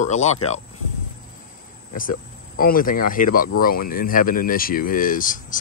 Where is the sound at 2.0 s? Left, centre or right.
Left.